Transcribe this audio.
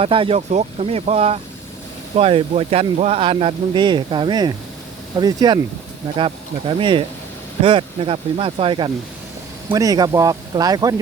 ท่ายกสุกก็มีพ่อ ต้อยบัวจันทร์พ่ออานอัดเมืองดีก็มี พระวิเชียนนะครับแล้วก็มีเทิดนะครับที่มาซอยกัน เมื่อนี้ก็บอกหลายคน